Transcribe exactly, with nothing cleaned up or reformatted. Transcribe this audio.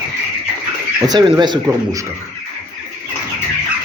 Оце він весь у кормушках.